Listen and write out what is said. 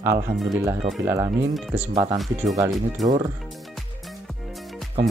Alhamdulillahirobbilalamin. Di kesempatan video kali ini dulur,